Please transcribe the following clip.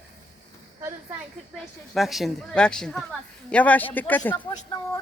Kadın sen 45 yaşındasın. Bak şimdi, Buraya bak şimdi. çıkamazsın. Yavaş dikkat et. Boşuna boşuna.